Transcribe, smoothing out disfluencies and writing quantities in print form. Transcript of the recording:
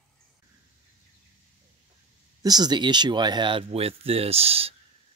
This is the issue I had with this.